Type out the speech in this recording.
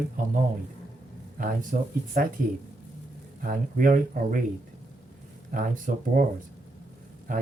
Annoyed. I'm so excited. I'm really worried. I'm so bored. I